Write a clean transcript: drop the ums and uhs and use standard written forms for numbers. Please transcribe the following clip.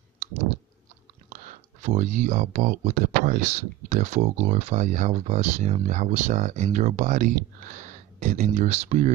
For ye are bought with a price. Therefore glorify Yahweh Hashem, Yahawashi in your body and in your spirit.